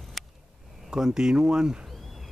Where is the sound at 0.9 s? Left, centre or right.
Centre.